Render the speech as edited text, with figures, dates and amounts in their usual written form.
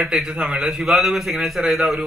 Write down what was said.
ഇട്ട സമയത്ത് ശിവം ദുബെ സിഗ്നേച്ചർ ചെയ്ത ഒരു